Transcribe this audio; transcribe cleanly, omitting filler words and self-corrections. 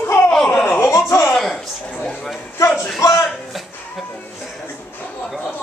One more time. Country Black.